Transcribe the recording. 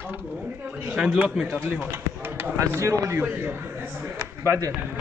عند ال watt meter اللي هون على ال zero وال U. بعدين.